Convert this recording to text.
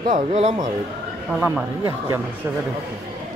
Da, ăla mare. Ăla mare. Ia cheamă să vedem.